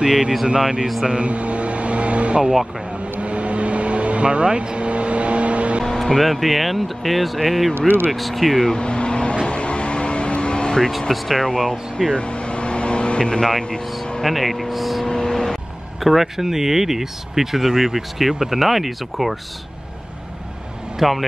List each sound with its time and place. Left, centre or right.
0.0 s speech: centre
1.0 s vehicle: right
5.9 s speech: centre
8.7 s vehicle: left
10.9 s speech: centre
12.1 s vehicle: left
13.4 s speech: centre
15.0 s vehicle: centre
16.0 s speech: centre
21.0 s speech: centre